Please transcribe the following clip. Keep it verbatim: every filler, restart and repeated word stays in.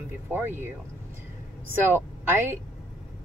Before you. So I.